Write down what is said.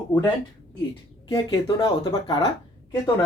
Wouldn't eat? কে খেত না অথবা কারা খেত না?